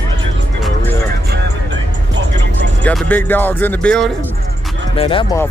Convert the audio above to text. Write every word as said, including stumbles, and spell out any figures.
Yeah, we uh, got the big dogs in the building. Man, that motherfucker.